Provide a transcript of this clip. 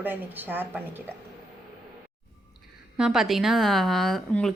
கூட இன்றைக்கி ஷேர் பண்ணிக்கிட்டேன். நான் பார்த்தீங்கன்னா உங்களுக்கு.